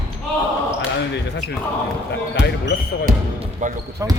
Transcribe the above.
아, 나는 근데 이제 사실 나이를 몰랐어가지고. 말 놓고.